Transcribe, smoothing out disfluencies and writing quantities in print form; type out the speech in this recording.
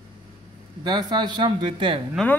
Dans sa chambre d'hôtel. Non, non.